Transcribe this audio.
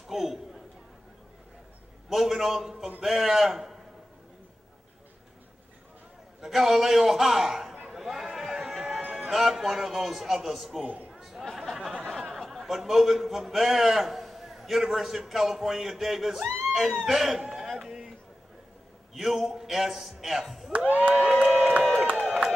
School. Moving on from there to Galileo High, not one of those other schools. But moving from there, University of California, Davis, and then USF.